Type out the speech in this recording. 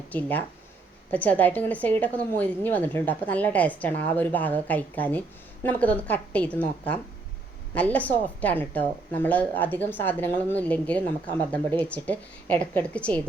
പറ്റില്ല. അപ്പോൾ ചെറുതായിട്ട് ഇങ്ങനെ സൈഡൊക്കെ ഒന്ന് മൊരിഞ്ഞ് വന്നിട്ടുണ്ട്. അപ്പോൾ നല്ല ടേസ്റ്റാണ് ആ ഒരു ഭാഗം കഴിക്കാൻ. നമുക്കിതൊന്ന് കട്ട് ചെയ്ത് നോക്കാം. നല്ല സോഫ്റ്റാണ് കേട്ടോ. നമ്മൾ അധികം സാധനങ്ങളൊന്നും ഇല്ലെങ്കിലും നമുക്ക് അമൃതം പൊടി വെച്ചിട്ട് ഇടയ്ക്കിടയ്ക്ക് ചെയ്ത്.